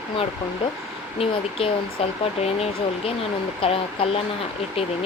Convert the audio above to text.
ಮಾಡಿಕೊಂಡು ನೀವು ಅದಕ್ಕೆ ಒಂದು ಸ್ವಲ್ಪ ಡ್ರೈನೇಜ್ ಹೋಲ್ಗೆ ನಾನೊಂದು ಕಲ್ಲನ್ನು ಇಟ್ಟಿದ್ದೀನಿ.